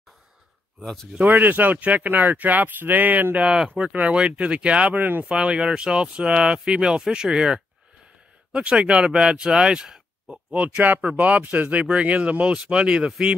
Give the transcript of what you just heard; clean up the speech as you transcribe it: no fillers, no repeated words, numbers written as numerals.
That's a good. So we're just out checking our traps today and working our way to the cabin, and finally got ourselves a female fisher here. Looks like not a bad size. Well, Trapper Bob says they bring in the most money, the female.